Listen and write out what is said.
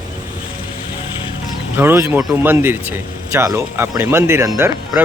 ઘણું જ મોટું મંદિર છે. ચાલો આપણે મંદિર અંદર.